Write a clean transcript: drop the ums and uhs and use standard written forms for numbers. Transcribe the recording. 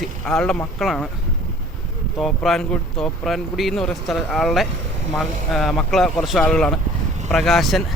ആളുടെ മക്കളാണ്. തോപ്രാൻകുടി എന്ന് പറയുന്ന സ്ഥലം ആളുടെ മക്കളെ കുറച്ച് ആളുകളാണ്. പ്രകാശൻ,